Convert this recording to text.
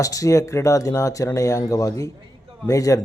ರಾಷ್ಟ್ರೀಯ ಕ್ರೀಡಾ ದಿನಾಚರಣೆಯ ಅಂಗವಾಗಿ ಮೇಜರ್.